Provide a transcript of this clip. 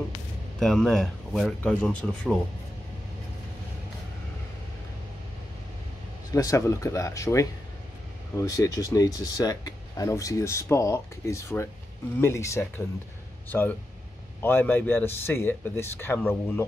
Down there where it goes onto the floor. So let's have a look at that, shall we? Obviously it just needs a sec, and obviously the spark is for a millisecond, so I may be able to see it, but this camera will not.